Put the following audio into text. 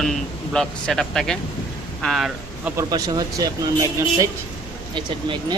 Block set up থাকে। আর অপর পাশে হচ্ছে আপনার ম্যাগনেট সাইড, এই সাইড ম্যাগনেট।